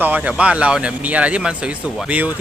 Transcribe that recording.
ซอยแถวบ้านเราเนี่ยมีอะไรที่มันสวยๆวิว